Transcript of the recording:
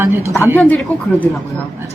해도 돼. 남편들이 꼭 그러더라고요.